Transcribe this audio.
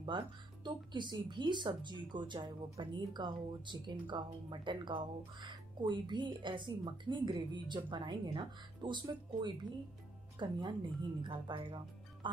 बार, तो किसी भी सब्जी को, चाहे वो पनीर का हो, चिकन का हो, मटन का हो, कोई भी ऐसी मखनी ग्रेवी जब बनाएंगे ना तो उसमें कोई भी कमियां नहीं निकाल पाएगा।